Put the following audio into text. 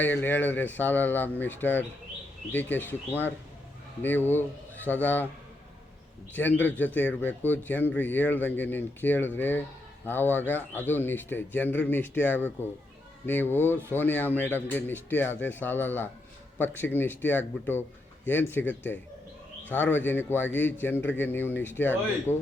ಇಲ್ಲಿ ಹೇಳಿದ್ರೆ ಸಾಲಲ್ಲ ಮಿಸ್ಟರ್ DK Shivakumar. ನೀವು ಸದಾ ಜನರ ಜೊತೆ ಇರಬೇಕು. ಜನರು ಹೇಳ್ದಂಗೆ ನೀನು ಕೇಳಿದ್ರೆ ಆವಾಗ ಅದು ನಿಷ್ಠೆ. ಜನರಿಗೆ ನಿಷ್ಠೆ ಆಗಬೇಕು. ನೀವು ಸೋನಿಯಾ ಮೇಡಮ್ಗೆ ನಿಷ್ಠೆ ಆದರೆ ಸಾಲಲ್ಲ. ಪಕ್ಷಕ್ಕೆ ನಿಷ್ಠೆ ಆಗಿಬಿಟ್ಟು ಏನು ಸಿಗುತ್ತೆ? ಸಾರ್ವಜನಿಕವಾಗಿ ಜನರಿಗೆ ನೀವು ನಿಷ್ಠೆ ಆಗಬೇಕು.